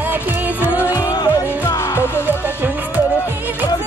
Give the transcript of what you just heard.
気づいてる。僕が隠してる秘密。